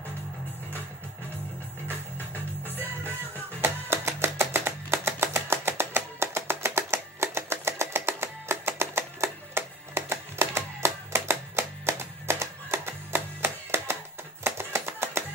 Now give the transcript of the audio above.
(no speech)